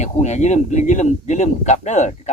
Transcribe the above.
คู่เนี่ยอย่าลืม อย่าลืม อย่าลืมกลับเด้อ กลับ